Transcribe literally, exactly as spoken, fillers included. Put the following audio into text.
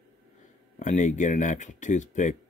I need to get an actual toothpick.